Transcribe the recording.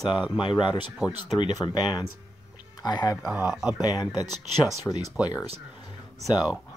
My router supports 3 different bands. I have a band that's just for these players. So.